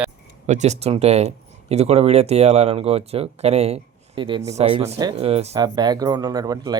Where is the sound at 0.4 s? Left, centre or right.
Right.